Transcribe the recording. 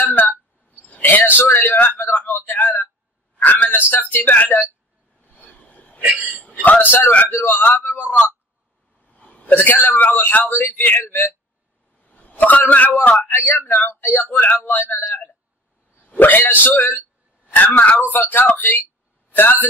سمى. حين سئل الإمام أحمد رحمه الله تعالى عمن نستفتي بعدك، قال سألوا عبد الوهاب الوراق، فتكلم بعض الحاضرين في علمه فقال مع ورع أن يمنعه أن يقول على الله ما لا يعلم. وحين سئل عن معروف الكرخي فأثنى.